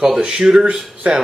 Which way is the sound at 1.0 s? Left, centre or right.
Right.